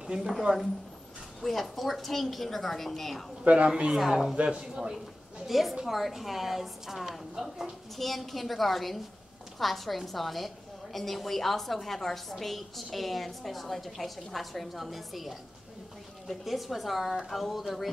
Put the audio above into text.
Kindergarten? We have 14 kindergarten now. But I mean on this part. This part has 10 kindergarten classrooms on it, and then we also have our speech and special education classrooms on this end. But this was our old original.